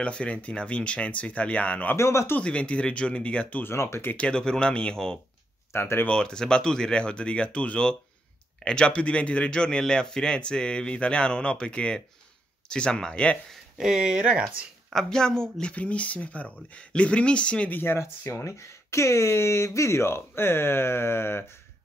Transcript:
La Fiorentina, Vincenzo Italiano. Abbiamo battuto i 23 giorni di Gattuso, no? Perché chiedo per un amico tante le volte, se è battuto il record di Gattuso? È già più di 23 giorni e lei a Firenze, Italiano, no? Perché si sa mai, eh? E ragazzi, abbiamo le primissime parole, le primissime dichiarazioni che vi dirò.